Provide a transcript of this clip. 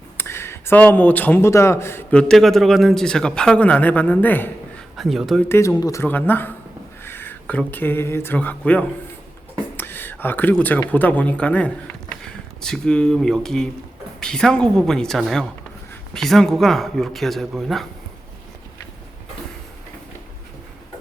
그래서 뭐 전부 다 몇 대가 들어갔는지 제가 파악은 안 해봤는데 한 8대 정도 들어갔나? 그렇게 들어갔고요. 아, 그리고 제가 보다 보니까는 지금 여기 비상구 부분 있잖아요. 비상구가 이렇게 해야 잘 보이나?